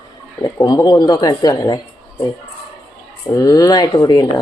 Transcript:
പിന്നെ കൊമ്പും കുന്തൊക്കെ എടുത്ത് കളയണേ. നന്നായിട്ട് പൊടിയുണ്ട്.